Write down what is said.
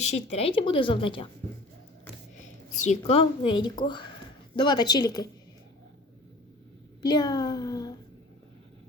Ще й третє буде завдання. Цікавенько. Давайте, челіки. Бля.